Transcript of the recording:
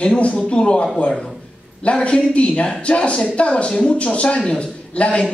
En un futuro acuerdo. La Argentina ya ha aceptado hace muchos años la